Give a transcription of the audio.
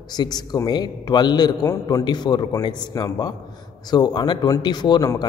6க்குமே 12 இருக்கும், 24 இருக்கும் next number. So ஆனால் 24 நம்ம.